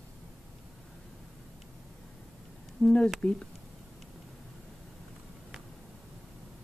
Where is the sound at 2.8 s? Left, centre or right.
Centre.